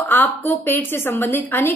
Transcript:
आपको पेट से संबंधित अनेक